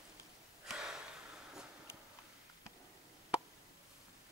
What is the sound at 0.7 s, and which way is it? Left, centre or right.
Gasp, centre.